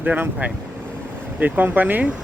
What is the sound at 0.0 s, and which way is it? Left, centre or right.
Speech, right.